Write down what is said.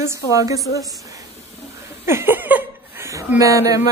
Whose vlog is this? Man, am